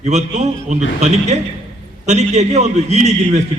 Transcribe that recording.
ಇವತ್ತು ಒಂದು ತನಿಖೆಗೆ ಒಂದು ಇಡಿ ಇನ್ವೆಸ್ಟಿಗೇಷನ್.